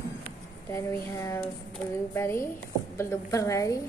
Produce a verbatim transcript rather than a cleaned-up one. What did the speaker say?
Then we have blueberry, blueberry.